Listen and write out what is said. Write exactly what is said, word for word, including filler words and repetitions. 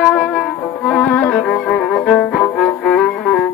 (no speech)